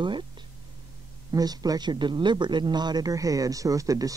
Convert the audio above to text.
It? Miss Fletcher deliberately nodded her head so as to